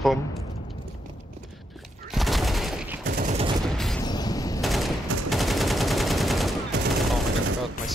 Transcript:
Boom. Oh my god, my